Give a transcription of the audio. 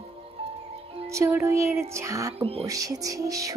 চড়ুইয়ের ঝাঁক বসেছে।